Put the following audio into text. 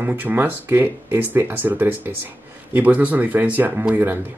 Mucho más que este A03s. Y pues no es una diferencia muy grande.